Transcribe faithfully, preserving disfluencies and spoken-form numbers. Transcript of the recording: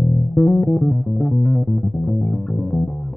(no speech)